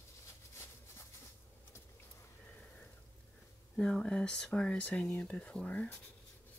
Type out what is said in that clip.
Now, as far as I knew before,